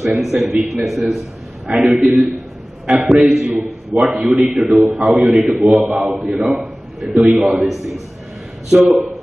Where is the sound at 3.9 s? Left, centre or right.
Centre.